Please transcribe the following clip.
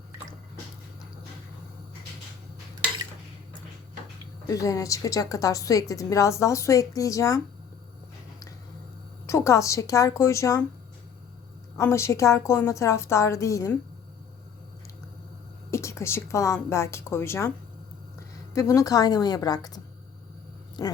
Üzerine çıkacak kadar su ekledim. Biraz daha su ekleyeceğim. Çok az şeker koyacağım. Ama şeker koyma taraftarı değilim. 2 kaşık falan belki koyacağım. Ve bunu kaynamaya bıraktım.